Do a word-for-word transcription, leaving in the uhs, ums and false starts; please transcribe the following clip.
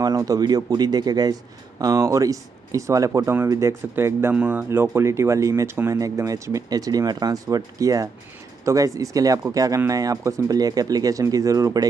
वाला हूँ, तो वीडियो पूरी देखे गाइस। और इस इस वाले फ़ोटो में भी देख सकते हो एकदम लो क्वालिटी वाली इमेज को मैंने एकदम H H D में ट्रांसफर किया है। तो गाइस इसके लिए आपको क्या करना है, आपको सिंपली एक एप्लीकेशन की ज़रूरत पड़ेगी।